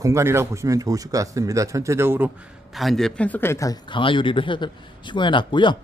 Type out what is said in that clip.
공간이라고 보시면 좋으실 것 같습니다. 전체적으로 다 이제 펜스까지 다 강화유리로 시공해 놨고요.